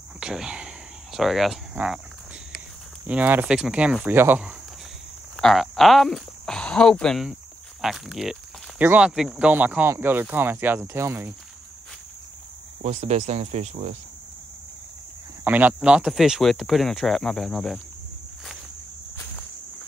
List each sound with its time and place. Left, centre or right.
0.2 s cricket: centre
3.1 s speech: centre
12.8 s speech: right
15.4 s speech: centre